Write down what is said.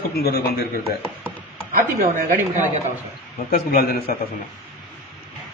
ಕೂಪಿನ ಬರೋದು ಬಂದಿರ್ಕಿರ್ದೆ. आती में होना गाड़ी में उठाना कहता हूँ सर। मक्कस गुलाल जने साता सुना।